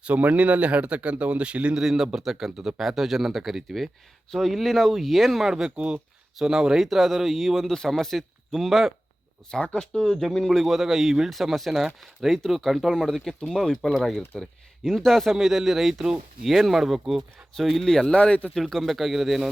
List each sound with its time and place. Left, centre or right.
0.0 s speech: right
1.8 s speech: centre
5.7 s speech: right
6.4 s speech: centre
6.7 s speech: centre
9.7 s speech: centre
10.6 s speech: centre
12.9 s speech: centre
17.8 s speech: centre
18.5 s speech: centre